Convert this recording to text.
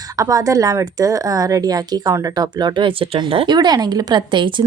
അപ്പോൾ അതെല്ലാം എടുത്ത് റെഡിയാക്കി കൗണ്ടർ ടോപ്പിലോട്ട് വെച്ചിട്ടുണ്ട്. ഇവിടെയാണെങ്കിൽ പ്രത്യേകിച്ച്.